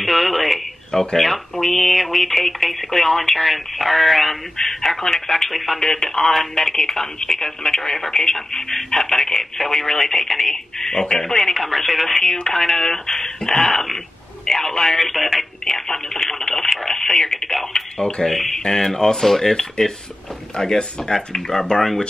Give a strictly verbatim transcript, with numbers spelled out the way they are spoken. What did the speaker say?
Absolutely. Okay. Yep. We we take basically all insurance. Our um, our clinic's actually funded on Medicaid funds because the majority of our patients have Medicaid. So we really take any, Okay. basically any comers. We have a few kind of um, outliers, but I, yeah, Thumb isn't one of those for us. So you're good to go. Okay. And also, if if I guess after uh, barring what